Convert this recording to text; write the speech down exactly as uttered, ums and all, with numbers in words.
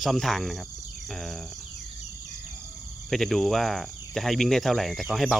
ซ่อมทางนะครับเอ่อ เพื่อจะดูว่าจะให้วิ่งได้เท่าไหร่ แต่เขาให้เบา